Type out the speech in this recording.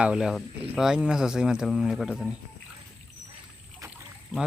হলে বাইন মাছ আছে, এই মাছ কটা জানি।